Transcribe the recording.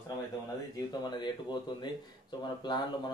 అవసరం అయితే ఉన్నది. జీవితం అనేది ఎటు పోతుంది, సో మన ప్లాన్లు మనం.